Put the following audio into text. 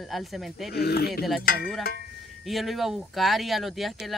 Al cementerio de la Hachadura. Y yo lo iba a buscar y a los días que